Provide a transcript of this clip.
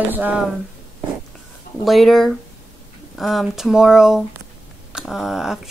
Later, tomorrow, after.